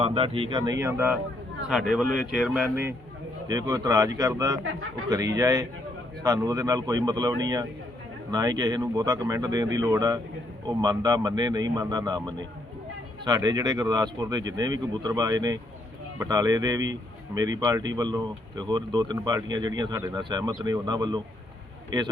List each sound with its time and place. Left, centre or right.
0.0 s speech: right